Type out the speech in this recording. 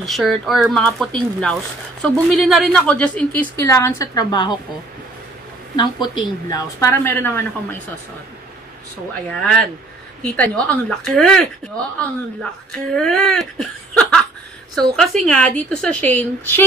T-shirt or mga puting blouse. So, bumili na rin ako just in case kailangan sa trabaho ko ng puting blouse para meron naman ako maisusuot. So, ayan. Kita nyo, ang laki! Ang laki! So, kasi nga, dito sa Shein,